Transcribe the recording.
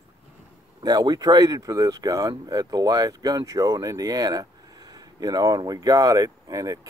Now, we traded for this gun at the last gun show in Indiana, you know, and we got it, and it